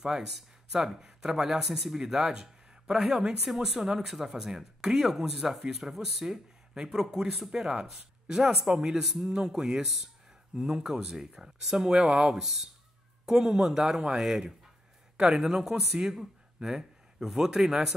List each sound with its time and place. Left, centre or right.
0.0 s speech: centre